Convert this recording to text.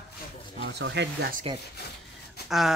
Oh, so head gasket.